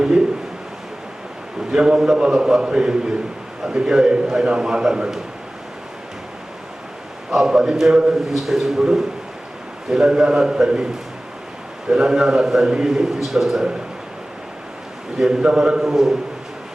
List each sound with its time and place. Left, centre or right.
1.7 s a man's voice: centre
7.3 s a man's voice: centre
11.9 s a man's voice: centre
15.2 s a man's voice: centre